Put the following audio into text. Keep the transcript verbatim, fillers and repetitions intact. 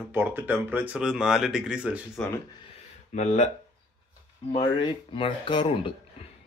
പുറത്ത് ടെമ്പറേച്ചർ നാല് degree Celsius ആണ്. നല്ല മഴ മഴക്കാറുണ്ട്.